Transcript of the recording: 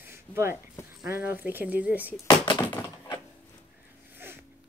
But I don't know if they can do this.